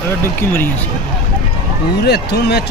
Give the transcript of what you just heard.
डुबकी मरी। पूरे तुम।